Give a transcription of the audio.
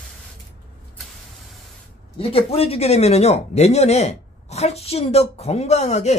이렇게 뿌려주게 되면은요, 내년에 훨씬 더 건강하게.